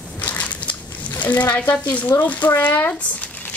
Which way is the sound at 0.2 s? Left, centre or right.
Left.